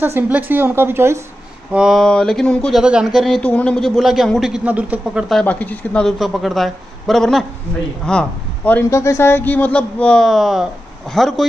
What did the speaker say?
Simplex ही है उनका भी चॉइस, लेकिन उनको ज़्यादा जानकारी नहीं, तो उन्होंने मुझे बोला कि अंगूठी कितना दूर तक पकड़ता है, बाकी चीज़ कितना दूर तक पकड़ता है, बराबर ना? हाँ। और इनका कैसा है कि मतलब हर कोई।